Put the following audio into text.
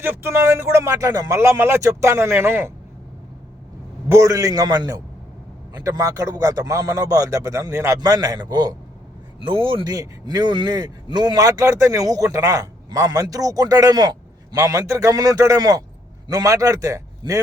చెప్తున్నానని కూడా మాట్లాడినా, మళ్ళా మళ్ళా చెప్తానా నేను. బోడిలింగం అన్నావు అంటే మా కడుపు కాలుతా, మా మనోభావాలు దెబ్బతిన్నా. నేను అభిమాని ఆయనకు. నువ్వు మాట్లాడితే నేను ఊకుంటానా? మా మంత్రి ఊకుంటాడేమో, మా మంత్రి గమనుంటాడేమో నువ్వు మాట్లాడితే. నేను.